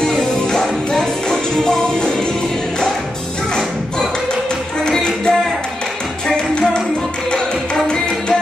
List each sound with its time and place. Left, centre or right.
0.0 s music: centre
4.8 s music: centre
7.7 s music: left